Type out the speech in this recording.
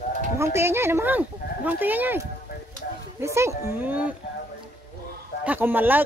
មកហងទាញហើយណា មកហងទាញហើយ វាសេងថាកុំមកលើក។